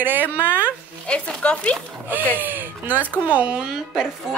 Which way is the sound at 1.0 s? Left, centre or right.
Left.